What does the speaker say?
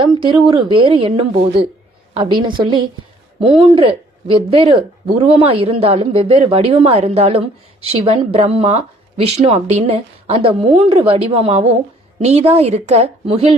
திருவுரு வேறு என்னும் போது அப்படின்னு சொல்லி மூன்று வெவ்வேறு உருவமா இருந்தாலும் வெவ்வேறு வடிவமா இருந்தாலும் சிவன், பிரம்மா, விஷ்ணு அப்படின்னு அந்த மூன்று வடிவமாவும் நீதான் இருக்க முகில்.